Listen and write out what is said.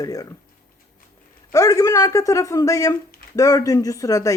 Örüyorum. Örgümün arka tarafındayım. Dördüncü sırada.